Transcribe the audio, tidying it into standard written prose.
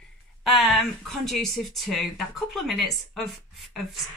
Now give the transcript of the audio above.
Conducive to that couple of minutes of